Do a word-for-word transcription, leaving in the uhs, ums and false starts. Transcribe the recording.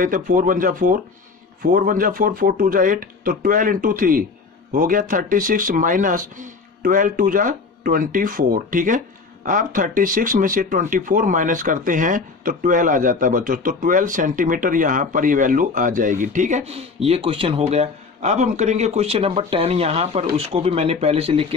तो four one जा four, four one जा four, four to जा एट, तो twelve into three हो गया thirty six minus twelve two जा ट्वेंटी फोर, ठीक है। आप थर्टी सिक्स में से twenty four minus करते हैं तो ट्वेल्व आ जाता है बच्चों, तो ट्वेल्व सेंटीमीटर यहाँ पर ये वैल्यू आ जाएगी, ठीक है। ये क्वेश्चन हो गया। अब हम करेंगे question number ten, यहाँ पर उसको भी मैंने पहले से लिख के।